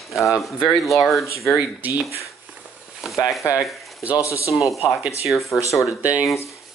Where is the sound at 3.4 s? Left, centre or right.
Left.